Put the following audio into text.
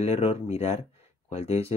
El error, mirar cuál debe ser.